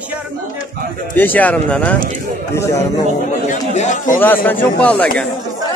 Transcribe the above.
5,5dan ha? 5,5dan 11. Savdosi qancha bo'lib qoldi aka?